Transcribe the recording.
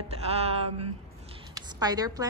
Spider plant.